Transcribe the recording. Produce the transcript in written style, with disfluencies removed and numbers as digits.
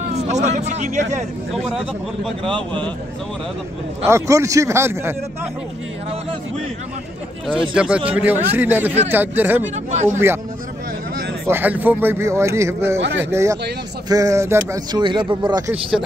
صور 100,000. صور هذا قبل البقرة، صور هذا قبل. كل شيء بحال بحال. دابا 28,000 تاع الدرهم و100، وحلفوا ما يبيعوا عليه هنايا في الأربع السويهله بمراكش.